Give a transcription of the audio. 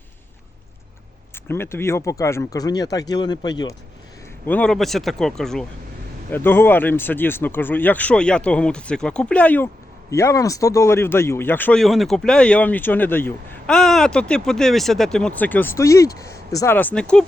І ми тобі його покажемо. Кажу: "Ні, так діло не пойде. Воно робиться тако", кажу. Договарюємося дійсно, кажу, якщо я того мотоцикла купляю, я вам 100 доларів даю. Якщо його не купляю, я вам нічого не даю. А, то ти подивишся, де той мотоцикл стоїть, зараз не куп.